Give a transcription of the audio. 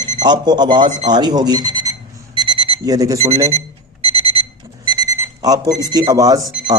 आपको आवाज़ आ रही होगी, ये देखें, सुन लें, आपको इसकी आवाज़ आ।